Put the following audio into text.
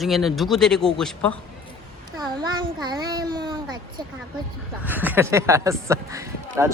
나중에는 누구 데리고 오고 싶어? 엄마랑 가나이모랑 같이 가고 싶어. 그래, 알았어.